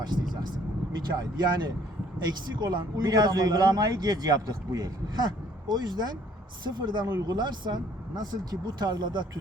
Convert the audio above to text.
Başlayacaksın Mikail. Yani eksik olan Biraz uygulamaları uygulamayı geç yaptık bu yıl. O yüzden sıfırdan uygularsan nasıl ki bu tarlada